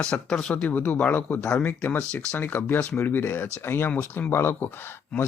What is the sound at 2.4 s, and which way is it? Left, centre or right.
Speech, left.